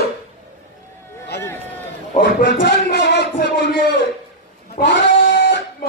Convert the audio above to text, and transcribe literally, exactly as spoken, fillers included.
और प्रचंड आवाज से बोलिए, भारत।